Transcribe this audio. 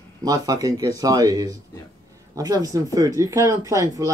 My fucking guitar is. Yeah. I'm just having some food. You carry on playing for.